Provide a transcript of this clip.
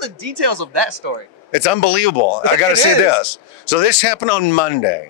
The details of that story. It's unbelievable. I got to say this. So this happened on Monday.